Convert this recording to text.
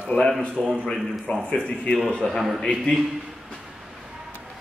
11 stones ranging from 50 kilos to 180.